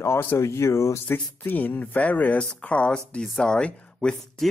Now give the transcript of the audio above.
Also used 16 various cars design with